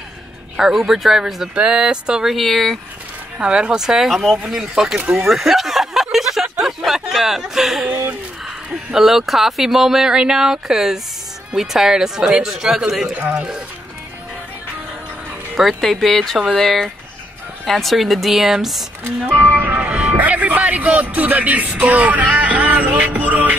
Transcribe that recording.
Our Uber driver's the best over here. A ver, Jose. I'm opening fucking Uber. Shut the fuck up. A little coffee moment right now, cause we tired as fuck. Bitch struggling. Birthday bitch over there, answering the DMs. No. Everybody go to the disco.